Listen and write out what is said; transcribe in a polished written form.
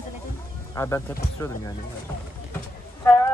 Abi ben tek oturuyordum yani.